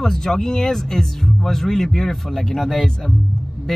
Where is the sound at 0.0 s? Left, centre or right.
Centre.